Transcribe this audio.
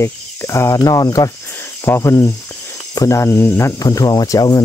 ນອນກ່ອນ ເພາະເພິ່ນອັນນັ້ນ ເພິ່ນທວງວ່າຊິເອົາເງິນ